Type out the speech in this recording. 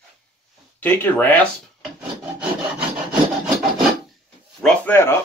Take your rasp, rough that up.